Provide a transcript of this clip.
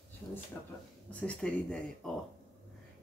Deixa eu ver se dá pra vocês terem ideia, ó.